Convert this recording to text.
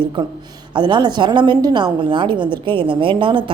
இருக்கணும். அதனால் சரணமென்று நான் உங்களை நாடி வந்திருக்கேன், என்னை வேண்டான்னு.